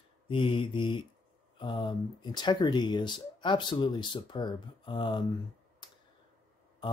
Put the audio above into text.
The integrity is absolutely superb.